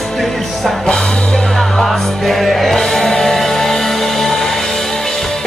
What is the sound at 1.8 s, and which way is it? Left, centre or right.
Music, centre.